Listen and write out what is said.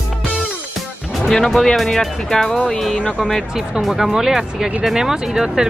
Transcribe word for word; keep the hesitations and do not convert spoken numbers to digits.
Yo no podía venir a Chicago y no comer chips con guacamole, así que aquí tenemos y dos cervezas.